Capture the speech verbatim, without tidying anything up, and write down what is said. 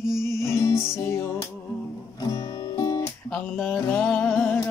Sa'yo ang nararamdaman.